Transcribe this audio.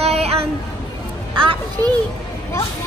Archie. Nope.